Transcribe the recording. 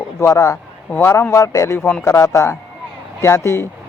દ્વારા વારંવાર ટેલિફોન કરાતા ત્યાંથી.